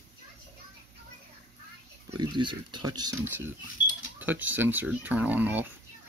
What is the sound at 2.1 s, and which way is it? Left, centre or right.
Speech, centre.